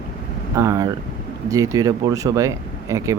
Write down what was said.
আর যেহেতু এটা পৌরসভায় একেবারে।